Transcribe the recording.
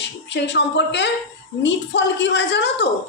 সেই সম্পর্কের নিট ফল কি হয় জানো তো?